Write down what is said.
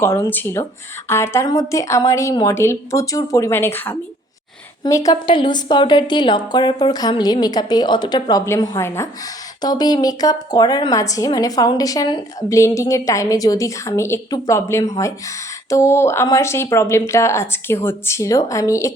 গরম ছিল, আর তার মধ্যে আমার এই মডেল প্রচুর পরিমাণে ঘামে। মেকআপটা লুজ পাউডার দিয়ে লক করার পর ঘামলে মেকআপে অতটা প্রবলেম হয় না, তবে মেকআপ করার মাঝে মানে ফাউন্ডেশান ব্লেন্ডিংয়ের টাইমে যদি ঘামে একটু প্রবলেম হয়। তো আমার সেই প্রবলেমটা আজকে হচ্ছিল। আমি।